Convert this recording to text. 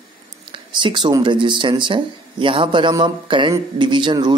6 ohm resistance है। यहाँ पर हम अब current division rule.